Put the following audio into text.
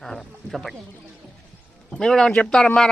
చెప్పండి, మీరు కూడా ఏమైనా చెప్తారమ్మా?